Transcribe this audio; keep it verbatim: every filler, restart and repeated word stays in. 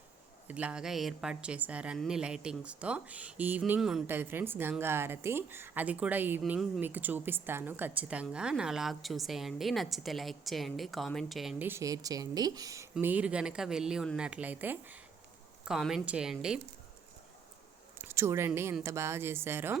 ఇలాగా ఏర్పాటు చేశారు అన్ని లైటింగ్స్తో. ఈవినింగ్ ఉంటుంది ఫ్రెండ్స్ గంగా హారతి, అది కూడా ఈవినింగ్ మీకు చూపిస్తాను ఖచ్చితంగా. నా లాగ్ చూసేయండి, నచ్చితే లైక్ చేయండి, కామెంట్ చేయండి, షేర్ చేయండి. మీరు గనక వెళ్ళి ఉన్నట్లయితే కామెంట్ చేయండి. చూడండి ఎంత బాగా చేశారో.